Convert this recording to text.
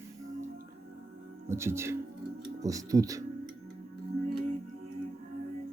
Значить, ось тут.